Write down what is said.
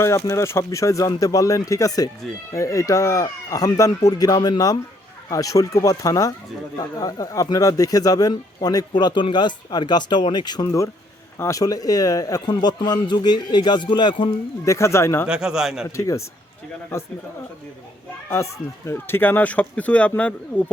আপনারা সব বিষয় জানতে পারলেন, ঠিক আছে? জি। এটা হামদানপুর গ্রামের নাম আর শৈলকুপা থানা। আপনারা দেখে যাবেন, অনেক পুরাতন গাছ আর গাছটাও অনেক সুন্দর। আসলে এখন বর্তমান যুগে এই গাছগুলো এখন দেখা যায় না। দেখা যায় না। ঠিক আছে। ঠিকানা সব কিছুই আপনার।